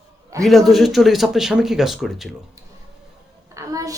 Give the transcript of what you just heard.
বিনা দোষে চলে গেছে। আপনার স্বামী কি কাজ করেছিল? আমার।